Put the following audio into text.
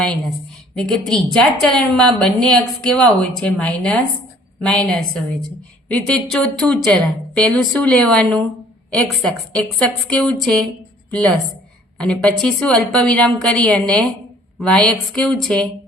Minus. એટલે કે ત્રીજા ચરણમાં બંને અક્ષ કેવા હોય છે? માઇનસ માઇનસ હોય છે. રીતે ચોથું ચરણ, પેલું શું લેવાનું? એક્સ અક્ષ. એક્સ અક્ષ કેવું છે? પ્લસ. અને પછી શું? અલ્પવિરામ કરી અને વાય અક્ષ કેવું છે?